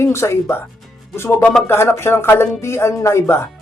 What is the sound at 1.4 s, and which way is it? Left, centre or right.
Speech, centre.